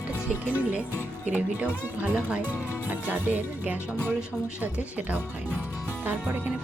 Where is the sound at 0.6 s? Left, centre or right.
Right.